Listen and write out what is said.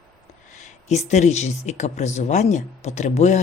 Істеричність і капризування потребує.